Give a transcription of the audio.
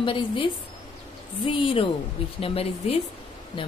Number is this? 0. Which number is this?